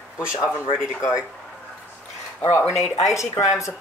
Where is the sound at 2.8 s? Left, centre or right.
Centre.